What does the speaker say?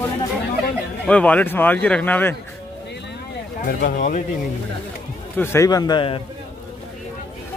ओए वॉलेट संभाल के रखना वे। मेरे पास वॉलेट ही नहीं है। तू सही बंदा है यार।